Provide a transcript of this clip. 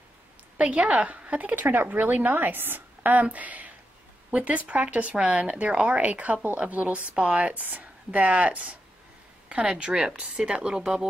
But yeah, I think it turned out really nice. With this practice run, there are a couple of little spots that kind of dripped. See that little bubble